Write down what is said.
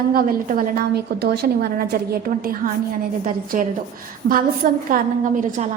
వెళ్ళటం వలన మీకు దోష నివారణ జరిగి ఎటువంటి హాని అనేది దరిచేరదు. భాగస్వామి కారణంగా మీరు చాలా